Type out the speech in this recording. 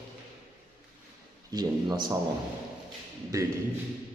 يجي عندنا صالون بلدي.